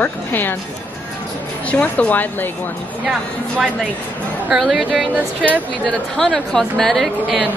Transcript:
Work pants. She wants the wide leg ones. Yeah, it's wide leg. Earlier during this trip, we did a ton of cosmetic and